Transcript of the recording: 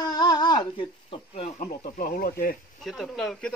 Ces qab nplaum tawm plaws hauv los ces